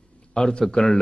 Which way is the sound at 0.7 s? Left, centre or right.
Left.